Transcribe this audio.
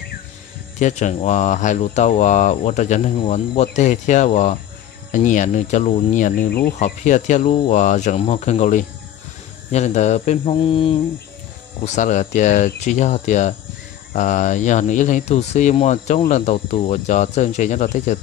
Thiab tseem uas hais lus tau uas ua rau cov neeg uas npuaj teg thiab uas nyiam nws cov lus, nyiam nws lub hom phiaj thiab lub uas zeem muag kawg nkaus li. Yog li ntawd peb Hmoob kuv xav lawm tias tsis yog tias yog nws ib leeg ib tug xwb, yeej muaj coob leej ntau tus uas cov txawj ntse nyob rau teb chaws.